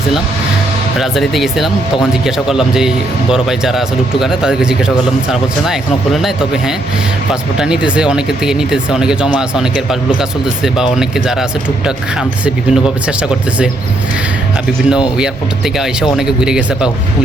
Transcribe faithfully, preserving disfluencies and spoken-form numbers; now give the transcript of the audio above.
গেছিলাম, রাজধানীতে গেছিলাম, তখন জিজ্ঞাসা করলাম যে বড় ভাই যারা আছে লুট্টুকানে তাদেরকে জিজ্ঞাসা করলাম, তারা বলছে না এখনও খুলে নাই, তবে হ্যাঁ পাসপোর্টটা নিতেছে, অনেকের থেকে নিতেছে, অনেকে জমা আছে, অনেকের পাসপোর্ট কাজ চলতেছে, বা অনেকে যারা আছে টুকটাক আনতেছে, বিভিন্নভাবে চেষ্টা করতেছে, আর বিভিন্ন এয়ারপোর্টের থেকে এসেও অনেকে ঘুরে গেছে বা।